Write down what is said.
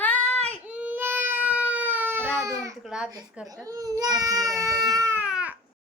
राधून तिकडं अभ्यास करतात. अश्विनी.